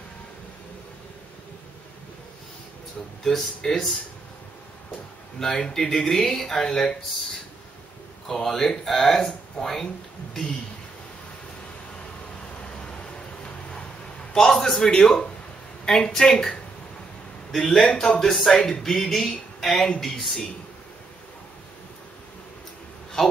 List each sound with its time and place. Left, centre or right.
3.3 s speech: centre
5.4 s speech: centre
6.6 s speech: left
8.3 s speech: centre
12.5 s vehicle: left
14.3 s a man's voice: centre